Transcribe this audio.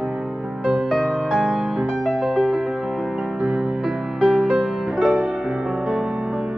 (no speech)